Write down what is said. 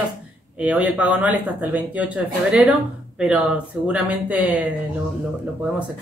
Hoy el pago anual está hasta el 28 de febrero, pero seguramente lo podemos